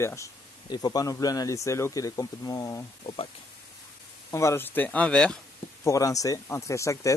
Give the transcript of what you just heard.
pH. Il ne faut pas non plus analyser l'eau qui est complètement opaque. On va rajouter un verre pour rincer entre chaque test.